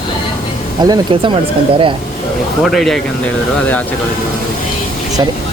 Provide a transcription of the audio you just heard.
ಅಲ್ಲೇನೋ ಕೆಲಸ ಮಾಡಿಸ್ಕೊಂತಾರೆ. ಫೋಟೋ ಹಿಡಿಯೋಕೆ ಅಂತ ಹೇಳಿದ್ರು, ಅದೇ ಆಚೆ ಕಾಲೇಜ್. ಸರಿ.